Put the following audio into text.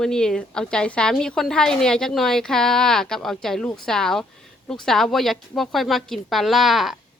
มื้อนี้เอาใจสามีคนไทยเนี่ยจักหน่อยค่ะ กับเอาใจลูกสาว ลูกสาวบ่อยากบ่ค่อยมากินปลาร้า